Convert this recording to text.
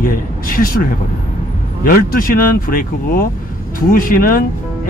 이게 실수를 해버려요. 12시는 브레이크고 2시는.